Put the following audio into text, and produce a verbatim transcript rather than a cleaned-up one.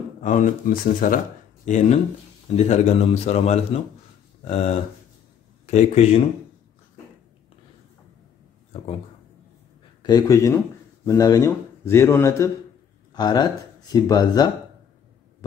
አሁን ስንሰራ ይሄንን እንዴት አድርገን ነው የምንሰራው ማለት ነው። ከ equation ኑ ከ equation ኑ የምናገኘው ዜሮ ነጥብ አራት ሲባዛ።